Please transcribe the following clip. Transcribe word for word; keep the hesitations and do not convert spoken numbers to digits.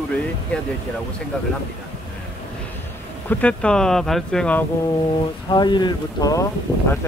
를 해야 될 때라고 생각을 합니다. 쿠데타 발생하고 사 일부터 발생.